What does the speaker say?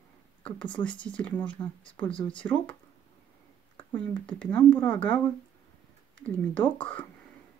Как подсластитель можно использовать сироп какой-нибудь топинамбура, агавы или медок.